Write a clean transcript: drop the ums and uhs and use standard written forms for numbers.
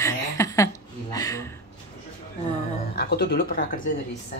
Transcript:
Gila lu. Wow. Nah, aku tuh dulu pernah kerja jadi chef.